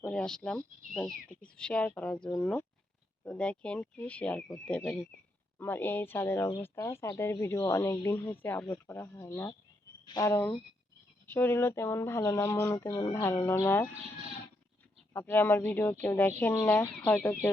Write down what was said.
করে আসলাম আপনাদের সাথে কিছু শেয়ার করার জন্য। তো দেখেন কি শেয়ার করতে পারি। আমার এই ছাদের অবস্থা, ছাদের ভিডিও অনেক দিন হয়েছে আপলোড করা হয় না, কারণ শরীরও তেমন ভালো না, মনও তেমন ভালো না। আপনারা আমার ভিডিও কেউ দেখেন না, হয়তো কেউ।